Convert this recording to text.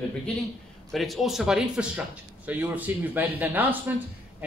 The beginning, but it's also about infrastructure. So you will have seen we've made an announcement.